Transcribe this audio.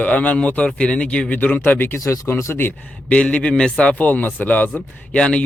Hemen motor freni gibi bir durum tabii ki söz konusu değil. Belli bir mesafe olması lazım. Yani.